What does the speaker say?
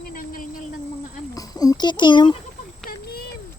Nginangal-ngal ng mga ano. Hindi, tingnan mo. Nakapagtanim.